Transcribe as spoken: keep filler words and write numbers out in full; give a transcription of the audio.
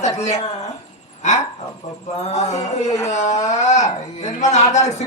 అట్లే. ఆ? అబ్బబ్బా. అయ్యయ్యో. నిజమైన ఆడదానికి.